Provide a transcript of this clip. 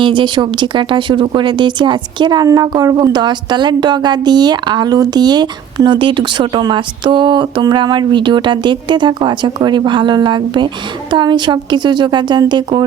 এই যে সবজি কাটা শুরু করে দিয়েছি। আজকে রান্না করব দশতলার ডগা দিয়ে আলু দিয়ে নদীর ছোটো মাছ। তো তোমরা আমার ভিডিওটা দেখতে থাকো, আশা করি ভালো লাগবে। তো আমি সব কিছু জোগাড় জানতে।